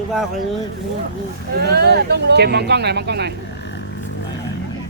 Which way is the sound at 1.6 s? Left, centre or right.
Right.